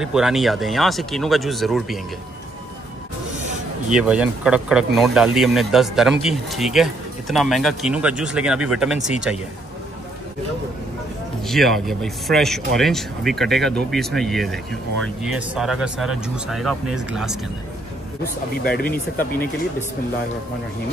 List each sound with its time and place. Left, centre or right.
0.0 s speech: centre
3.9 s speech: centre
11.4 s speech: centre
18.6 s speech: left